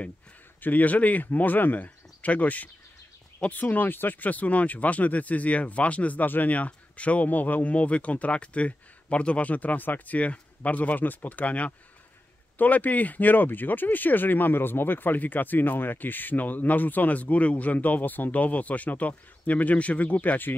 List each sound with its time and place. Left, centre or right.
0.6 s speech: left